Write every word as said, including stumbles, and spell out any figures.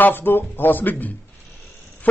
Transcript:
Khafdu hoos dhigii.